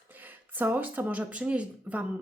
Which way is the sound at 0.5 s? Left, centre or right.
Right.